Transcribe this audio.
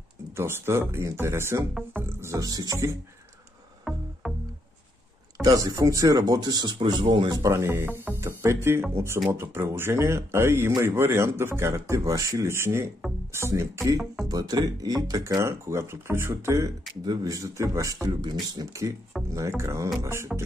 Доста интересен за всички. Тази функция работи с произволно избрани тапети от самото приложение, а има и вариант да вкарате ваши лични снимки вътре и така, когато отключвате, да виждате вашите любими снимки на екрана на вашия телефон.